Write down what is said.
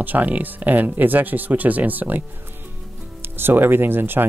Chinese, and it actually switches instantly. So everything's in Chinese.